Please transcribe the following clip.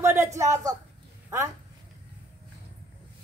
बने छी अहाँ सब। आँय।